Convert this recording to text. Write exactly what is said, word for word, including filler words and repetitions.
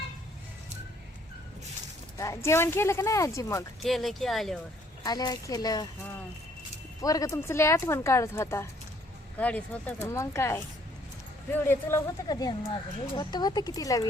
जेवण केलं का नाही आजी मग? केलं की आल्यावर. आल्यावर केलं. हा. पोरग तुमचं लय आठवण काढत होता. गाडीत होतं का? मग काय. पिवडे, तुला होतं का ध्यान माझं हे? होतं होतं की तिला.